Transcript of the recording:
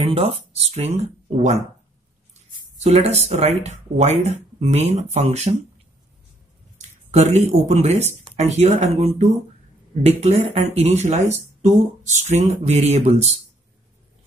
End of string 1. So let us write void main function, curly open brace, and here I'm going to declare and initialize two string variables.